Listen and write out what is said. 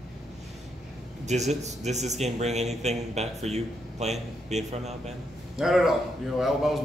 Does this game bring anything back for you playing, being from Alabama? Not at all. You know, Alabama's